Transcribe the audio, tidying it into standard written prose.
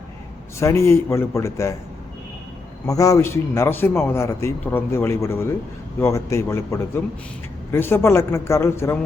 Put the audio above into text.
சனியை வலுப்படுத்த மகாவிஷ்ணுவின் நரசிம்ம அவதாரத்தையும் தொடர்ந்து வழிபடுவது யோகத்தை வலுப்படுத்தும். ரிஷப லக்னக்காரர்கள் சிரமம்.